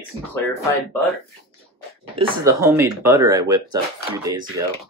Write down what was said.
Some clarified butter. This is the homemade butter I whipped up a few days ago.